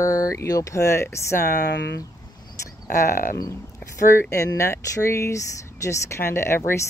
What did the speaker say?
You'll put some fruit and nut trees just kind of every